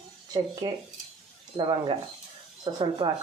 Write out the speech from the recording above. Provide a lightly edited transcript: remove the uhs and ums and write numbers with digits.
ಚಕ್ಕೆ, ಲವಂಗ. ಸೊ ಸ್ವಲ್ಪ.